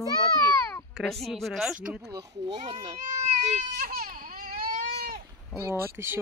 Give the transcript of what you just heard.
Смотри, красивый рассвет. Что было холодно. Вот еще.